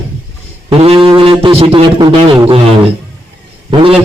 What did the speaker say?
2500 అయితే సిటీ కట్టుకుంటాడు ఇంకో ఆమె. 2